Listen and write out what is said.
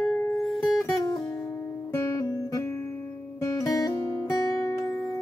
(no speech)